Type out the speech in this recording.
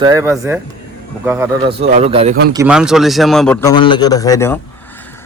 2টাই বাজে, বোকাখাতত আছোঁ আৰু গাড়ীখন কিমান চলিছে মই বৰ্তমানলৈকে দেখাই দিওঁ।